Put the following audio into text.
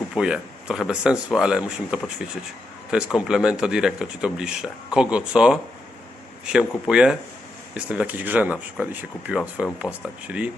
Kupuje. Trochę bez sensu, ale musimy to poćwiczyć. To jest complemento directo, czyli to bliższe. Kogo co się kupuje? Jestem w jakiejś grze na przykład i się kupiłam swoją postać, czyli